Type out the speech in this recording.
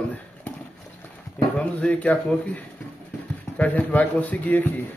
E vamos ver aqui a cor que a gente vai conseguir aqui.